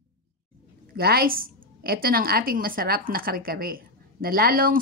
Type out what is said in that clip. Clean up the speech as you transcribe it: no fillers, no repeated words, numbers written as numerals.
Guys, eto ng ating masarap na kare-kare na lalong